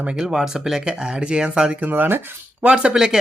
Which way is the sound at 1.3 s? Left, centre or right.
Centre.